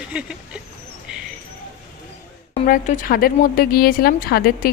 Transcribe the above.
আমরা একটু ছাদের মধ্যে গিয়েছিলাম, ছাদের থেকে।